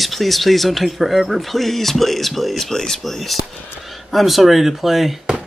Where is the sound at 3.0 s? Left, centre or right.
Centre.